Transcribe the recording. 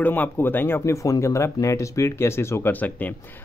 Video में आपको बताएंगे अपने फ़ोन के अंदर आप नेट स्पीड कैसे शो कर सकते हैं।